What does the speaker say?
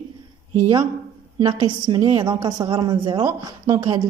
هي ناقص 8، donc أصغر من 0. Donc هاد.